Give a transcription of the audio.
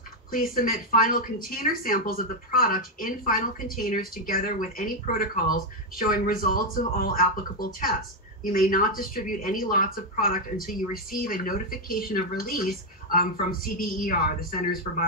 Please submit final container samples of the product in final containers together with any protocols showing results of all applicable tests. You may not distribute any lots of product until you receive a notification of release from CBER, the Centers for